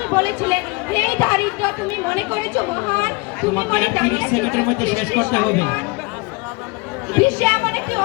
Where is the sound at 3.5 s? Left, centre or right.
Left.